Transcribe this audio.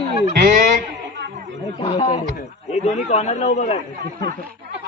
1. हे दोन्ही कॉर्नरला उभं कर.